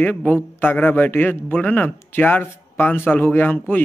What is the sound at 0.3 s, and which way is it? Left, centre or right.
A man's voice, left.